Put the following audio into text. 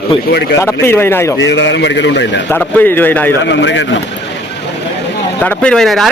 തടപ്പ് 20,000. ജീവിതകാലം പഠിക്കലുണ്ടായില്ല. തടപ്പ് 20,000. മെമ്മറി കേട്ടണം. തടപ്പ് 20,000.